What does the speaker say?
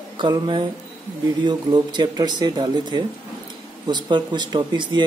कल मैं video globe chapter से डाले थे, उस पर कुछ टॉपिक्स दिया।